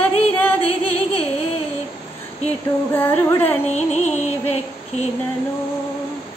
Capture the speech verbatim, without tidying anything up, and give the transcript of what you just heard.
ఇటు గరుడని నీవెక్కినను.